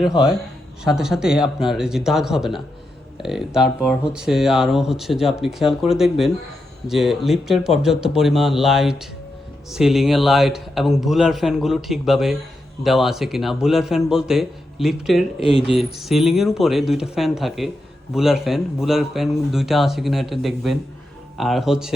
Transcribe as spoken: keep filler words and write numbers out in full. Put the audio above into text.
হয়, সাথে সাথে আপনার এই যে দাগ হবে না। তারপর হচ্ছে আরও হচ্ছে যে আপনি খেয়াল করে দেখবেন যে লিফটের পর্যাপ্ত পরিমাণ লাইট, সিলিংয়ের লাইট এবং বুলার ফ্যানগুলো ঠিকভাবে দেওয়া আছে কিনা। বুলার ফ্যান বলতে লিফটের এই যে সিলিংয়ের উপরে দুইটা ফ্যান থাকে, বুলার ফ্যান, বুলার ফ্যান দুইটা আছে কিনা এটা দেখবেন। আর হচ্ছে।